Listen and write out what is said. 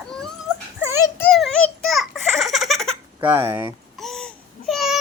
काय?